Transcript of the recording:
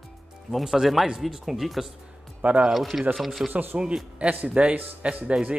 Vamos fazer mais vídeos com dicas para a utilização do seu Samsung S10, S10e,